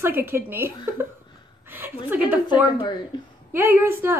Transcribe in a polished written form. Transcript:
It's like a kidney. It's like a deformed heart. Yeah, yours does.